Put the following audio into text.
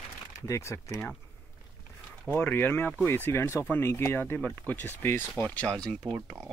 देख सकते हैं आप। और रियर में आपको AC vents offer नहीं किए जाते, बट कुछ स्पेस और चार्जिंग पोर्ट।